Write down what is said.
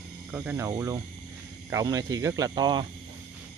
Có cái nụ luôn. Cọng này thì rất là to.